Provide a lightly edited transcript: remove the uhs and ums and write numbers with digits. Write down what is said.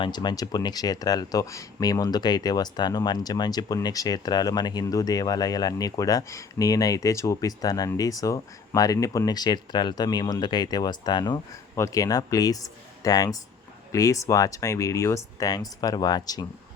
మంచి మంచి పుణ్యక్షేత్రాలతో మీ ముందుకైతే వస్తాను. మంచి మంచి పుణ్యక్షేత్రాలు, మన హిందూ దేవాలయాలన్నీ కూడా నేనైతే చూపిస్తానండి. సో మరిన్ని పుణ్యక్షేత్రాలతో మీ ముందుకైతే వస్తాను. ఓకేనా? Please thanks, please watch my videos. Thanks for watching.